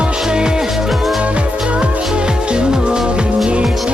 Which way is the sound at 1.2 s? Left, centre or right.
Right.